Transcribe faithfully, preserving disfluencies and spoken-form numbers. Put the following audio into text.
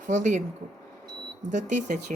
Хвилинку. До тисячі.